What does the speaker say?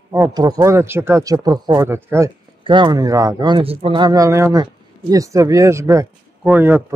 O, prohodat će kad će prohodat, kaj oni rade? Oni su ponavljali one iste vježbe koji od.